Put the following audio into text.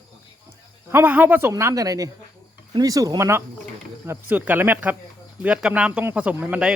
เฮาผสมน้ำจังไดนี่ มันมีสูตรของมันเนาะ ครับ สูตรกะละแมดครับ เลือดกับน้ำต้องผสมให้มันได้